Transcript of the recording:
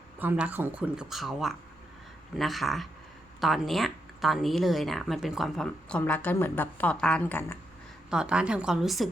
ความรักของคุณกับเขาอะนะคะ ตอนเนี้ยตอนนี้เลยนะ มันเป็นความรักกันเหมือนแบบต่อต้านกันอะ ต่อต้านทางความรู้สึก